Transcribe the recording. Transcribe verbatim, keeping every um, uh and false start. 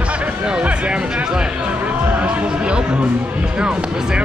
No, the sandwich is left. It's supposed to be open. No, the sandwich.